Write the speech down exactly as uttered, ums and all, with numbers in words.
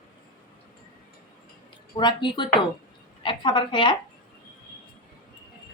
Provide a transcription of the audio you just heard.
ওরা কি করতো, এক খাবার খায়া।